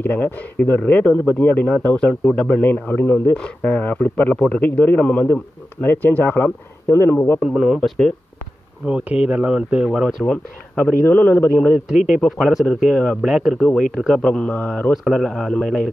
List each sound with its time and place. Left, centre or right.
0.0 s a man's voice: left; by 2.5 s centre
2.5 s a man's voice: left
3.3 s a man's voice: centre
5.3 s a man's voice: left
7.4 s speech: centre
10.2 s a man's voice: left
12.4 s speech: centre
12.6 s a man's voice: centre
13.2 s a man's voice: centre
14.5 s a man's voice: left
14.9 s a man's voice: centre